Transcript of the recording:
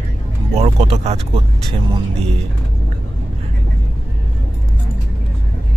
বর কত কাজ করছে মন দিয়ে।